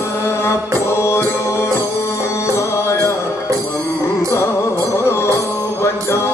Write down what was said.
പോരോളായ.